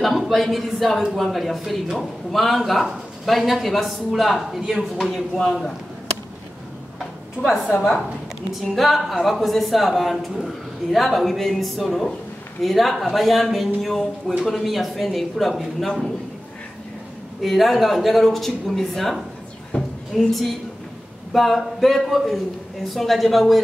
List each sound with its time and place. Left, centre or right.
0.0 s speech: centre
7.4 s speech: centre
17.4 s speech: centre
19.7 s a woman's voice: left
20.2 s speech: centre